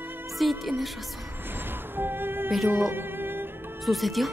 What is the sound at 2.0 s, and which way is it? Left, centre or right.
Music, right.